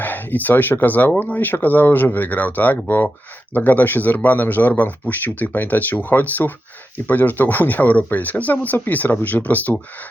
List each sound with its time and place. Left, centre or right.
0.0 s speech: left